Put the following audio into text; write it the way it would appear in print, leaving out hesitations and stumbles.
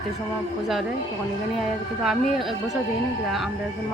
সময় পূজা দেয় তখন এখানে আয়া, কিন্তু আমি এক বছর দিইনি, আমরা একজন।